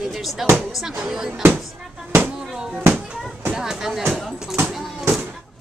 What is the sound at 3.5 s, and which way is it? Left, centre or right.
Speech, centre.